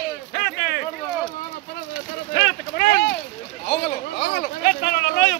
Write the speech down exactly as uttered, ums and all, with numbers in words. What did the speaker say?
¡Espérate! ¡Espérate, cabrón! ¡Ahógalo, ahógalo! ¡Échalo al arroyo!